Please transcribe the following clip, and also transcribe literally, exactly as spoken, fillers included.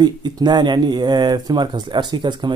اثنان يعني آه، في مركز الارتكاز كما.